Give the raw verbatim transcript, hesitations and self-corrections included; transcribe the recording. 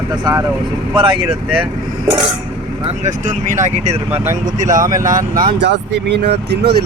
ಅಂತ ಸಾರು ಸೂಪರ್ ಆಗಿರುತ್ತೆ. ನನ್ಗೆ ಅಷ್ಟೊಂದು ಮೀನು ಹಾಕಿಟ್ಟಿದ್ರು ಮರ, ನಂಗೆ ಗೊತ್ತಿಲ್ಲ. ಆಮೇಲೆ ನಾನು ನಾನು ಜಾಸ್ತಿ ಮೀನು ತಿನ್ನೋದಿಲ್ಲ.